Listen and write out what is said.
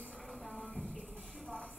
Down, it's a shoebox.